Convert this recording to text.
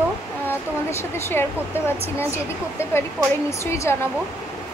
তোমাদের সাথে শেয়ার করতে পারছি না, যদি করতে পারি পরে নিশ্চয়ই জানাবো।